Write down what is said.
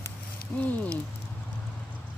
นี่